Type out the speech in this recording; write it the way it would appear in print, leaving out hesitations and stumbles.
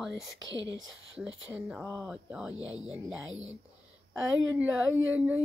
Oh, this kid is flipping. Oh yeah, you're lying. Oh, you're lying.